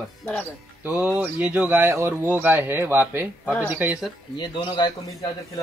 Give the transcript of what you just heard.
बराबर। तो ये जो गाय और वो गाय है वहाँ पे दिखाइए सर, ये दोनों गाय को मिल्क चार्जर खिला।